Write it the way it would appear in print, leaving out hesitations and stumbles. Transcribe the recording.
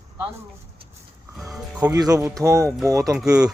나는 뭐. 거기서부터 뭐 어떤 그.